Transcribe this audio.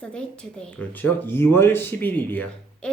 The date today? 그렇죠. 2월 11일이야.